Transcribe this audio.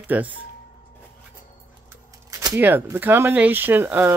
This. Yeah, the combination of